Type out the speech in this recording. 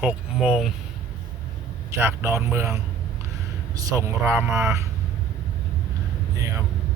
6 โมง จากดอนเมือง ส่งรามา นี่ครับ